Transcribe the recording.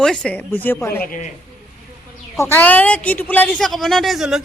কৈছে বুজিয়ে পোৱা নাই। ককায়েৰে কি টোপোলা দিছে ক'ব নোৱাৰো দেই, জলকীয়া।